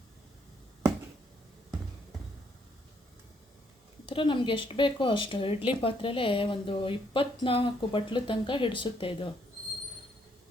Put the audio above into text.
ಈ ಥರ ನಮ್ಗೆ ಎಷ್ಟು ಬೇಕೋ ಅಷ್ಟು ಇಡ್ಲಿ ಪಾತ್ರೆಲೇ ಒಂದು 24 ಬಟ್ಲು ತನಕ ಹಿಡಿಸುತ್ತೆ ಇದು.